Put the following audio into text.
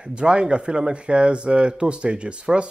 Drying a filament has two stages. First,